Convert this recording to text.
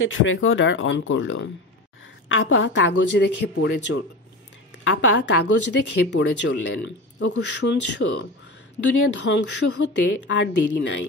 Recorder on করল। আপা কাগজ দেখে পড়ে চললেন। ওগো শুনছ, দুনিয়া ধ্বংস হতে আর দেরি নাই।